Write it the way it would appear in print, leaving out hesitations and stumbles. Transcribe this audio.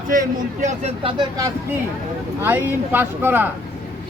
মন্ত্রী আছেন, তাদের কাজ কি? আইন পাশ করা।